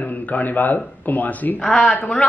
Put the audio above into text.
Un carnaval, como así. Ah, como en una